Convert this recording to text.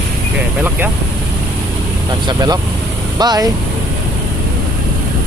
Oke, belok ya. Kita bisa belok. Bye.